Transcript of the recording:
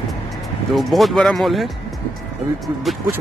तो बहुत बड़ा मॉल है। अभी कुछ।